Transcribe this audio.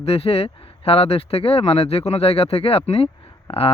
দেশ থেকে, মানে যে কোনো জায়গা থেকে আপনি।